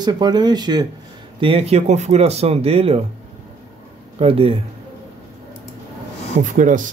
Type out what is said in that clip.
Você pode mexer. Tem aqui a configuração dele, ó. Cadê? Configuração.